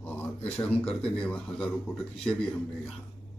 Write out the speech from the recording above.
और ऐसे हम करते नहीं, हज़ारों फोटो खींचे भी हमने यहाँ।